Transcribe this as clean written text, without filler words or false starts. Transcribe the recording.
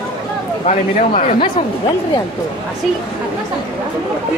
Vale, mireu-me. Pero más arriba, el Rialto. Así, más arriba.